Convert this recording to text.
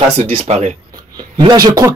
Trace disparaît. Là, je crois.